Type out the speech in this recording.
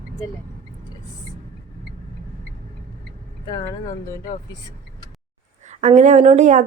ഇതല്ലേ? ഇതാണ് നന്ദുവിന്റെ ഓഫീസ്. അങ്ങനെ അവനോട് യാത്ര.